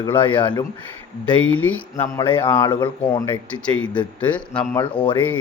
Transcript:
ആയാലും ഡെയിലി നമ്മളെ ആളുകൾ കോണ്ടാക്റ്റ് ചെയ്തിട്ട് നമ്മൾ ഓരോ.